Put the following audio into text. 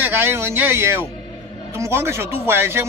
Kayi nyeye eu. Tumukonkesha utu voyager.